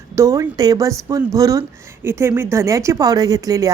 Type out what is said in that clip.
2 tablespoon भरून इथे मी धन्याची पावडर घेतलेली.